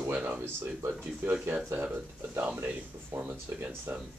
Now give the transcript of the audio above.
Win, obviously, but do you feel like you have to have a dominating performance against them?